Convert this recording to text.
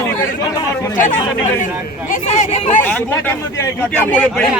ચલો, એ સાહેબ, એ ભાઈ. કેમ બોલે ભાઈ?